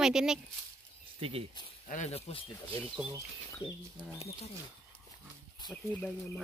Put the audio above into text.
May tinik. Sticky. Ano na post dito ko. Matibay nga.